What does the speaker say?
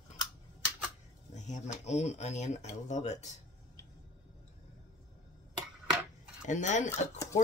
I have my own onion. I love it. And then a